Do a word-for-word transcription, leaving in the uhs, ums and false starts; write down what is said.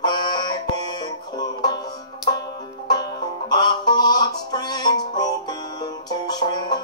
Ragged clothes, my heartstrings broken to shreds.